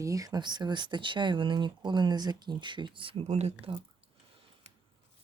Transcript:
Їх на все вистачає, вони ніколи не закінчуються. Буде так.